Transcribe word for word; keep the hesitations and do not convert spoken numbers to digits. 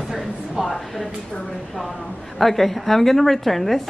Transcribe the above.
Certain spot, but a beeper would have gone off. Okay, I'm gonna return this.